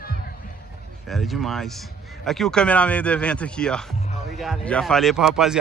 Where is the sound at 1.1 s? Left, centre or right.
Centre.